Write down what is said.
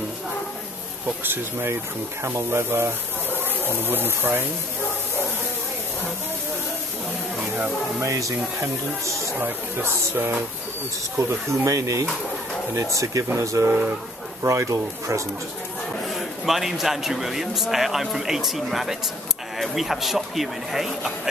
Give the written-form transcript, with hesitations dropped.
Boxes made from camel leather on a wooden frame. We have amazing pendants like this. This is called a humani, and it's given as a bridal present. My name's Andrew Williams. I'm from 18 Rabbit. We have a shop here in Hay.